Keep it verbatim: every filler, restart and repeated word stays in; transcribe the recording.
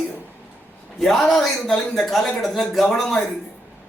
யாராக இருந்தாலும் இந்த காலகட்டத்தில் கவனமா இருங்க.